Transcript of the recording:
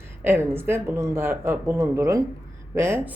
Evinizde bulundurun ve